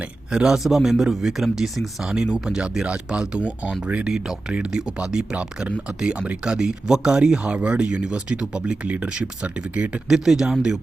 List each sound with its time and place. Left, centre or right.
0.0 s speech: centre
4.1 s speech: centre
10.2 s speech: centre